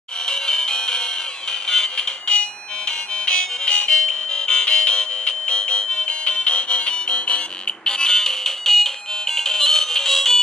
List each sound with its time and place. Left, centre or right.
0.3 s music: centre